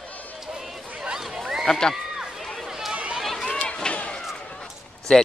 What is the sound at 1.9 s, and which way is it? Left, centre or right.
Run, centre.